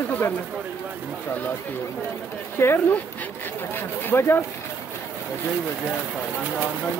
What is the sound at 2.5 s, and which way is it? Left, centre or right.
Speech, left.